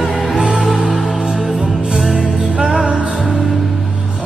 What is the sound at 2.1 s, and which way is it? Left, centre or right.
Music, right.